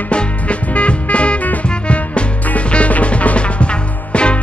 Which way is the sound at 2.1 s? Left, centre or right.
Left.